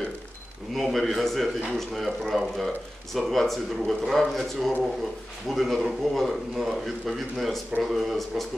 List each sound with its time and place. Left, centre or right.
0.7 s a man's voice: centre